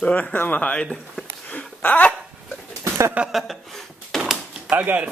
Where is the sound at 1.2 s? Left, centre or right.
Left.